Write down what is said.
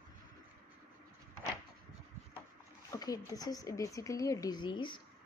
Okay, this is basically a disease.